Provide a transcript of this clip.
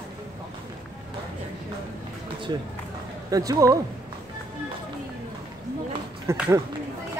그치. 그냥 찍어.